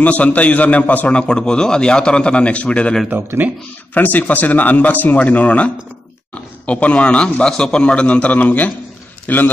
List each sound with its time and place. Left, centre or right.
0.0 s a man's voice: left
3.9 s a man's voice: left